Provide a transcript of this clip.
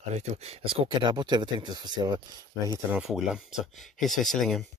Jag ska åka där bort över, tänkte jag få se om jag hittar några fåglar. Så hej så länge.